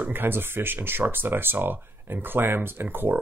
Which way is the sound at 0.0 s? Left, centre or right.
Right.